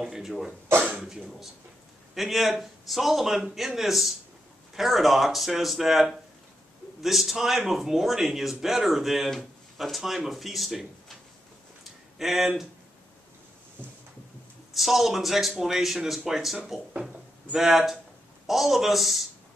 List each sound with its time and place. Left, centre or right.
0.0 s a man's voice: centre
12.2 s a man's voice: centre
14.7 s a man's voice: centre